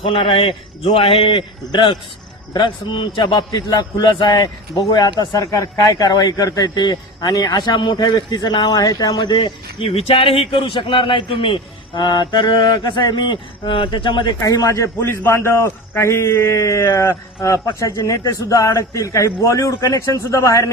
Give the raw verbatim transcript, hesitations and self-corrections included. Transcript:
होणार आहे, जो आहे ड्रग्स. ड्रग्सच्या बाबतीतला खुलासा आहे. बघूया आता सरकार काय कारवाई करतंय ते. आणि अशा मोठ्या व्यक्तीचं नाव आहे त्यामध्ये की विचारही करू शकणार नाही तुम्ही. अं, तर कसं आहे, मी अं, त्याच्यामध्ये काही माझे पोलीस बांधव, काही अं, पक्षाचे नेते सुद्धा अडकतील, काही बॉलिवूड कनेक्शन सुद्धा बाहेर.